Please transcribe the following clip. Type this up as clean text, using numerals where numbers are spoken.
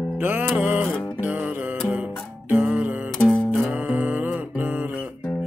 Da da da da da da da da da da.